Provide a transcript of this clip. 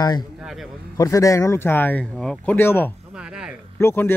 คนแสดงนะลูกชายอ๋อคนเดียวบ่ เขามาได้ ลูกคนเดียว